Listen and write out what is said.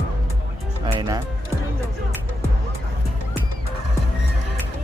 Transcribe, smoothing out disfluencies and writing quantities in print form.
อะไรนะ ไม่รู้